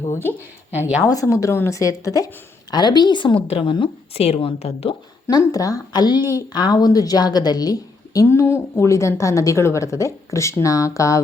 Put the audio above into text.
ಹೋಗಿ ಯಾವ ಸಮುದ್ರವನ್ನು ಸೇರ್ತದೆ? ಅರಬ್ಬಿ ಸಮುದ್ರವನ್ನು ಸೇರುವಂಥದ್ದು. ನಂತರ ಅಲ್ಲಿ ಆ ಒಂದು ಜಾಗದಲ್ಲಿ ಇನ್ನೂ ಉಳಿದಂಥ ನದಿಗಳು ಬರ್ತದೆ, ಕೃಷ್ಣ, ಕಾವೇರಿ.